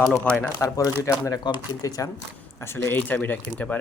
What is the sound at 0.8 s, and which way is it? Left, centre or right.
Speech, left.